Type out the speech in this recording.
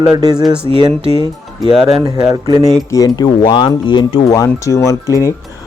Disease, ENT, ear and hair clinic, ENT 1, ENT 1 tumour clinic.